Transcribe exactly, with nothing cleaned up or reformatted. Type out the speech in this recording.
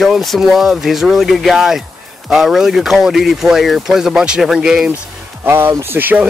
Show him some love. He's a really good guy, a really good Call of Duty player, plays a bunch of different games. Um, so show